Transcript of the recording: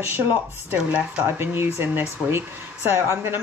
Shallots still left that I've been using this week, so I'm going to